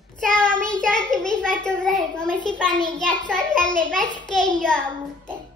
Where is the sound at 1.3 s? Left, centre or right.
Centre.